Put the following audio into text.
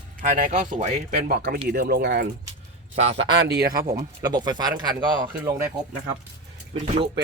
ภายในก็สวยเป็นเบาะกำมะหยี่เดิมโรงงาน สะอาดสะอ้านดีนะครับผมระบบไฟฟ้าทั้งคันก็ขึ้นลงได้ครบนะครับ วิทยุเป็น